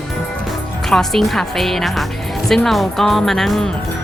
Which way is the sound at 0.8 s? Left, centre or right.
Centre.